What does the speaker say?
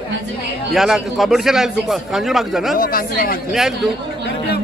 याला कॉम्पिटिशन आले तू कांजूरमार्गचा ना? मी आले तू.